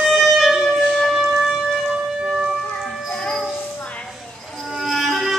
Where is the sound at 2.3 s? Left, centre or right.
Centre.